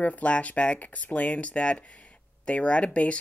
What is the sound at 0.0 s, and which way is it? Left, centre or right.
Speech, left.